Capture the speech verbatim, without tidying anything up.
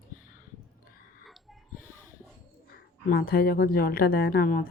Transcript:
মাথায় যখন জলটা দেয় না, মাথা।